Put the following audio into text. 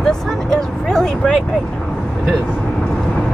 The sun is really bright right now. It is.